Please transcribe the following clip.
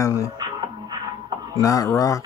Not rock.